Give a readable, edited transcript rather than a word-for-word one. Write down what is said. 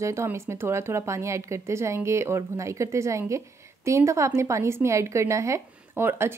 जाए तो हम इसमें थोड़ा थोड़ा पानी ऐड करते जाएंगे और भुनाई करते जाएंगे। 3 दफ़ा आपने पानी इसमें ऐड करना है और अच्छी।